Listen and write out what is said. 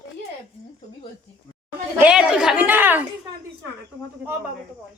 এ তুই খাবি না?